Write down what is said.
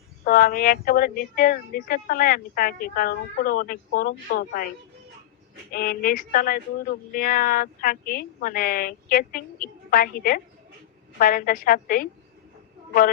তো আমি একেবারে নিচের নিচের তলায় আমি থাকি, কারণ উপরে অনেক গরম তো, তাই এই নিচতলায় দুই রুম নিয়ে থাকি, মানে কেসিং বাহিরে বারান্দার সাথেই ঘরের।